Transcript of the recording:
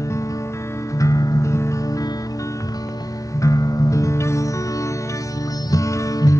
(no speech)